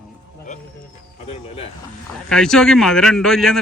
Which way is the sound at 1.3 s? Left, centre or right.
Left.